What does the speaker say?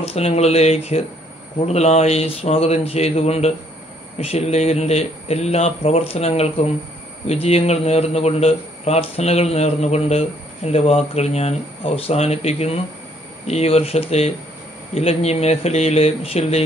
പ്രവർത്തനങ്ങളിലേക്ക് കൂടുതലായി സ്വാഗതം ചെയ്തുകൊണ്ട് മിഷൻ ലീഗിന്റെ എല്ലാ പ്രവർത്തനങ്ങൾക്കും വിജയങ്ങൾ നേർന്നുകൊണ്ട്, പ്രാർത്ഥനകൾ നേർന്നുകൊണ്ട് എന്റെ വാക്കുകൾ ഞാൻ അവസാനിപ്പിക്കുന്നു. ഈ വർഷത്തെ ഇലഞ്ഞി മേഖലയിലെ മിഷൻ ലീഗ്.